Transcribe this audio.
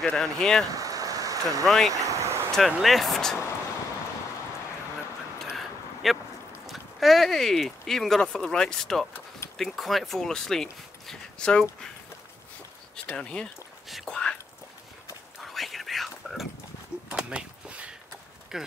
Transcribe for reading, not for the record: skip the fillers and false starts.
Go down here, turn right, turn left. And yep. Hey! Even got off at the right stop. Didn't quite fall asleep. So, just down here, just quiet. Don't wake anybody up. Ooh, pardon me. Gonna